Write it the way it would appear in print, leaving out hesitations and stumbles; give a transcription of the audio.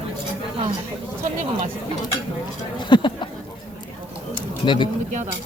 아, 첫 입은 맛있다. 내 너무 느끼하다.